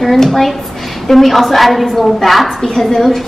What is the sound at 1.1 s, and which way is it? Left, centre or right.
A woman's voice, centre.